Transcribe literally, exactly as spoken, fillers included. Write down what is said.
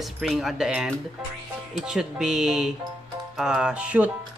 Spring at the end, it should be uh, shoot.